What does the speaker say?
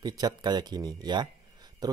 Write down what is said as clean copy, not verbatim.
Pijat kayak gini ya.